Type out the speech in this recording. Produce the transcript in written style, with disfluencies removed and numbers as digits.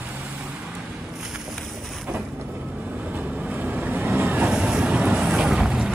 (no speech)